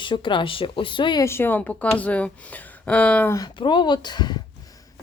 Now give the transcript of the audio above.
Що краще. Ось я ще вам показую провод.